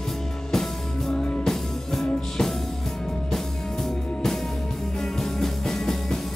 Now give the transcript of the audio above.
My electric.